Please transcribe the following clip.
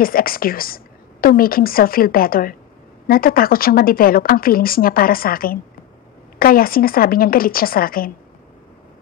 His excuse to make himself feel better. Natatakot siyang ma-develop ang feelings niya para sa akin. Kaya sinasabi niyang galit siya sa akin.